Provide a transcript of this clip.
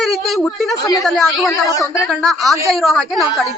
ರೀತಿ ಮುಟ್ಟಿನ ಸಮಯದಲ್ಲಿ ಆಗುವಂತಹ ತೊಂದರೆಗಳನ್ನ ಆಗದೆ ಇರೋ ಹಾಗೆ ನಾವು ತಡಿಬಹುದು.